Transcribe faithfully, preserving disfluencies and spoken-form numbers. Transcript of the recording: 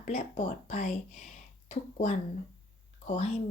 และปลอดภัย ทุกวัน ขอให้